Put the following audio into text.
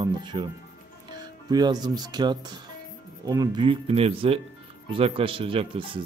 anlatıyorum. Bu yazdığımız kağıt onu büyük bir nebze uzaklaştıracaktır sizden.